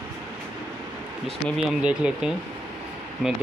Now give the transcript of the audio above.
इसमें भी हम देख लेते हैं। मैं।